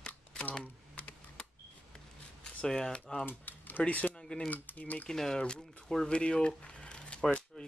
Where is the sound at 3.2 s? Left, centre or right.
Left.